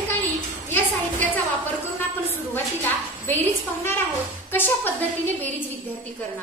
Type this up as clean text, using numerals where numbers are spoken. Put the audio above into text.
ठिकाणी या साहित्याचा वापर करून आपण सुरुवातीला बेरीज पाहणार आहोत. कशा पद्धतीने बेरीज विद्यार्थी करणार.